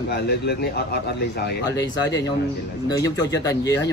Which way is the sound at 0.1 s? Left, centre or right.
Left.